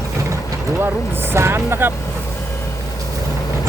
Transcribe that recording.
หรือว่ารุ่น3นะครับ